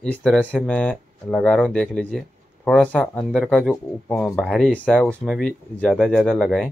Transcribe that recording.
इस तरह से मैं लगा रहा हूँ, देख लीजिए। थोड़ा सा अंदर का जो बाहरी हिस्सा है उसमें भी ज़्यादा ज़्यादा लगाएं।